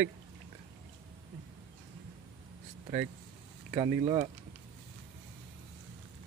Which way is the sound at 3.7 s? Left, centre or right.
Centre.